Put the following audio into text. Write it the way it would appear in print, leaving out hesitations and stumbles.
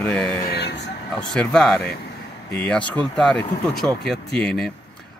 Osservare e ascoltare tutto ciò che attiene.